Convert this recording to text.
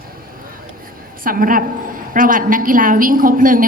สำหรับประวัตินักกีฬาวิ่งคบเพลิงใน